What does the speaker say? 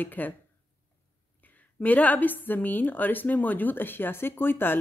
है। मेरा अब इस ज़मीन और इसमें मौजूद अशिया से कोई ताल्लुक़।